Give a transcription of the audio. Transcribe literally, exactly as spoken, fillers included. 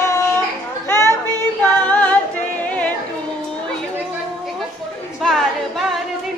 Happy birthday to you. Bar bar.